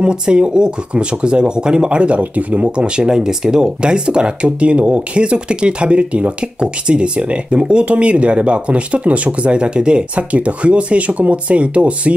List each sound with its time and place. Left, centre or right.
0.0 s speech: right
2.6 s speech: right
10.1 s speech: right